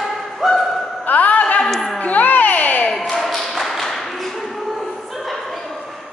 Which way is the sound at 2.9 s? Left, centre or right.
Centre.